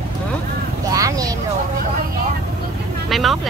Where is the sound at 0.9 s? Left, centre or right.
Centre.